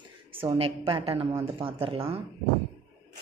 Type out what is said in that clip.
So neck pattern நம்ம வந்து பார்த்துடலாம்.